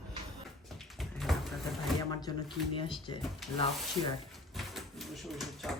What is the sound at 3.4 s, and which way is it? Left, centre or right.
Speech, centre.